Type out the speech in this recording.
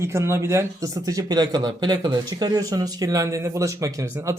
Yıkanılabilen ısıtıcı plakalar. Plakaları çıkarıyorsunuz. Kirlendiğinde bulaşık makinesine.